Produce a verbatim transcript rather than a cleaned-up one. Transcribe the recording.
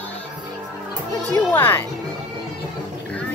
What do you want?